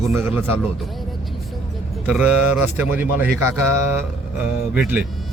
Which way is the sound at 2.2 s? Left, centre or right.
Centre.